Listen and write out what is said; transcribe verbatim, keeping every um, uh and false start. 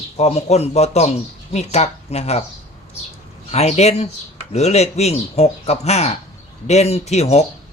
พอมงคลบ่ต้องมีกักนะครับ ให้เด่นหรือเลขวิ่ง หก กับ ห้า เด่นที่ หก